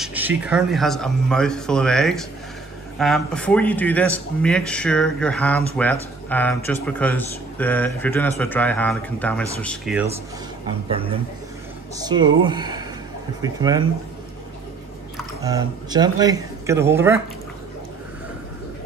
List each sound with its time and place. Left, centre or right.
0.0 s a sound: centre
0.4 s speech: centre
10.9 s speech: centre
15.4 s speech: centre